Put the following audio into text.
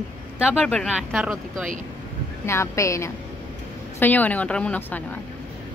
Tupper, pero nada, está rotito ahí. Nada, pena. Sueño con encontrarme uno sano, ¿eh?